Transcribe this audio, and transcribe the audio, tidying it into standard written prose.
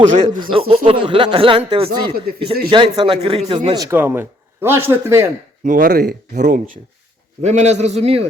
Боже, Я буду застосовувати до вас гляньте оці заходи фізичного яйця впливу, накриті зрозуміли? значками. Ваш Литвин, Ну, ори, громче. Ви мене зрозуміли?